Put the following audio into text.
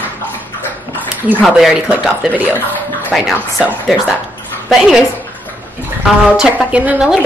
You probably already clicked off the video by now, so there's that. But anyways, I'll check back in a little bit.